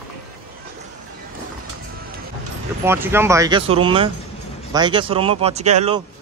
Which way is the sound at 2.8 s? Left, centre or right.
Centre.